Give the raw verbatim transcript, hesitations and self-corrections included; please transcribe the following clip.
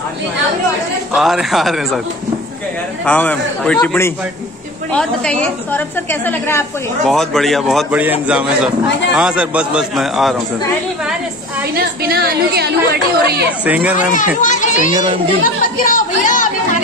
आ रहे आ रहे हैं सर। हाँ मैम, कोई टिप्पणी? और बताइए सौरभ सर, कैसा लग रहा है आपको ये? बहुत बढ़िया, बहुत बढ़िया इंतजाम है सर। हाँ सर, बस बस मैं आ रहा हूँ सर। बिना बिना आलू के आलू पार्टी हो रही है। Singer ma'am, singer ma'am की। मत गिराओ भैया।